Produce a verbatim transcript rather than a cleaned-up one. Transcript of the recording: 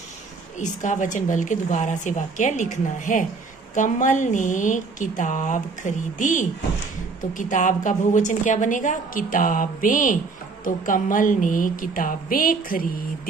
इसका वचन बदल के दोबारा से वाक्य लिखना है। कमल ने किताब खरीदी, तो किताब का बहुवचन क्या बनेगा? किताबें। तो कमल ने किताबें खरीदी।